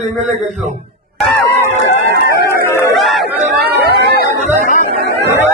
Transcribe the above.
MLA గెలిచినావు.